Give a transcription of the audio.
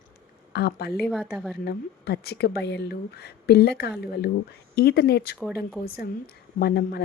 ఆ పల్లె వాతావరణం, పచ్చిక బయళ్ళు, పిల్ల కాలువలు, ఈత నేర్చుకోవడం కోసం మనం మన.